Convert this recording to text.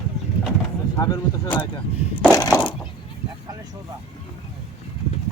সাপের মতো সোজা এটা। এককালে সোজা।